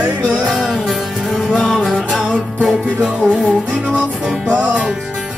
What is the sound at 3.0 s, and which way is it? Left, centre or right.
Music, right.